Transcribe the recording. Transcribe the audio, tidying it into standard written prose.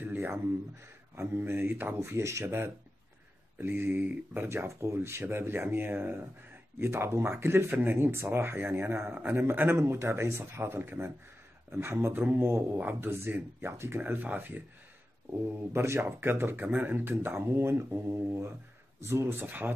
اللي عم يتعبوا فيها الشباب، اللي برجع بقول الشباب اللي عم يتعبوا مع كل الفنانين بصراحة. يعني أنا من متابعين صفحاتهم كمان، محمد رمو وعبدو الزين، يعطيكم ألف عافية. وبرجع بكدر كمان أنتم دعمون وزوروا صفحات.